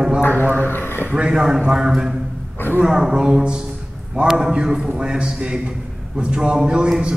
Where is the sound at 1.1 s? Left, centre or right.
Centre.